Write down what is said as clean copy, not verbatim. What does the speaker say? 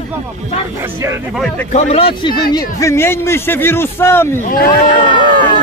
Kamraci, wymieńmy się wirusami!